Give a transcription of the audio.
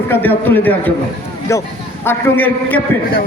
তুলে দেওয়ার জন্য। 8 রঙের ক্যাপ্টেন।